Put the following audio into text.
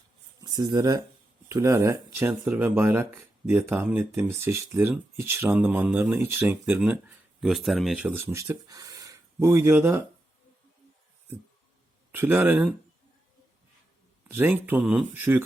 Sizlere Tulare, Chandler ve Bayrak diye tahmin ettiğimiz çeşitlerin iç randımanlarını, iç renklerini göstermeye çalışmıştık. Bu videoda Tulare'nin renk tonunun şu